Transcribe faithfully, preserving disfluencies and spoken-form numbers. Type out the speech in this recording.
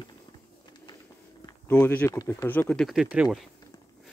douăzeci de cupe, că joacă de câte trei ori.